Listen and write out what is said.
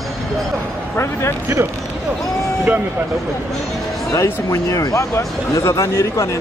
President Kido. Kido amepanda huko. Rais mwenyewe. Unaweza dhani Eriko.